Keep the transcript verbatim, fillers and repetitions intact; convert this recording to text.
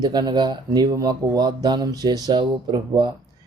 ఎందుకనగా నీవు మాకు వాగ్దానం చేశావు ప్రభువా.